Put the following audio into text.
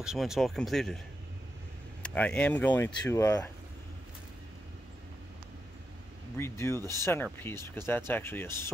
Looks when it's all completed. I am going to redo the centerpiece because that's actually a